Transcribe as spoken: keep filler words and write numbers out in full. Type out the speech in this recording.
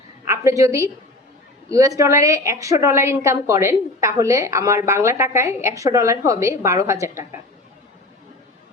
আপনি যদি ইউএস ডলারে একশো ডলার ইনকাম করেন, তাহলে আমার বাংলা টাকায় একশো ডলার হবে বারো হাজার টাকা।